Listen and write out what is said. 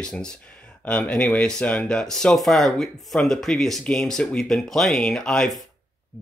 Anyways, and so far from the previous games that we've been playing, I've